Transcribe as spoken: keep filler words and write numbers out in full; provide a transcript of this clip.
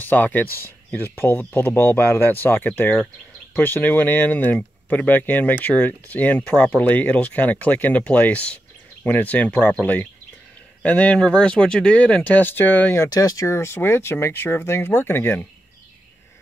Sockets. You just pull, pull the bulb out of that socket there, push the new one in, and then put it back in. Make sure it's in properly. It'll kinda click into place when it's in properly. And then reverse what you did and test, uh, you know, test your switch and make sure everything's working again.